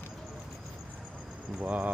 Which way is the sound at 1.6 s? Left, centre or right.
Right.